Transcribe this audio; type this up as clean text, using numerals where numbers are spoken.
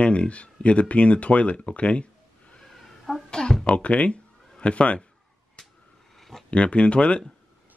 Panties. You have to pee in the toilet, okay? Okay. Okay? High five. You're going to pee in the toilet?